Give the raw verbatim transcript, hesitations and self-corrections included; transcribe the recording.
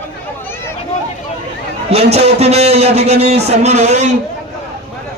यांच्या वतीने या ठिकाणी सन्मान होईल.